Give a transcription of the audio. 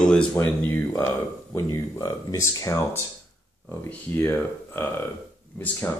Is when you miscount over here, miscount.